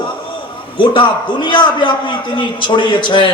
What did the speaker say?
গোটা দুনিয়া ব্যাপী তিনি ছড়িয়েছেন।